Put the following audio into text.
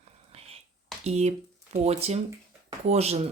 І потім кожен